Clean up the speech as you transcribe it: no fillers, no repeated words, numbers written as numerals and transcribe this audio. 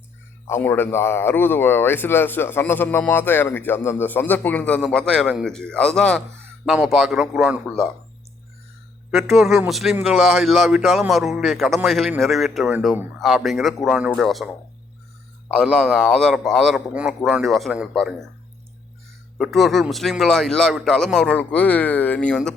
அவங்களோட இந்த 60 வயசில் சன்ன சன்னமாக தான் இறங்குச்சு. அந்தந்த சந்தர்ப்பங்களுக்கு தகுந்த மாதிரி தான் இறங்குச்சு. அதுதான் நாம் பார்க்குறோம் குர்ஆன் ஃபுல்லாக. பெற்றோர்கள் முஸ்லீம்களாக இல்லாவிட்டாலும் அவர்களுடைய கடமைகளை நிறைவேற்ற வேண்டும் அப்படிங்கிற குர்ஆனுடைய வசனம். அதெல்லாம் ஆதாரப்பூர்வமான குர்ஆனுடைய வசனங்கள் பாருங்கள். பெற்றோர்கள் முஸ்லீம்களாக இல்லாவிட்டாலும் அவர்களுக்கு நீ வந்து